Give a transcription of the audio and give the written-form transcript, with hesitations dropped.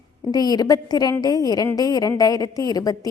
இன்று 22/2/2020.